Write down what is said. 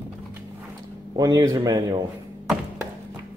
One user manual.